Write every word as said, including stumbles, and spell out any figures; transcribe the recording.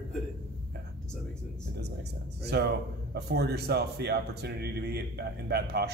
Put it. Yeah. Does that make sense? It does make sense. Right. So afford yourself the opportunity to be in bad posture.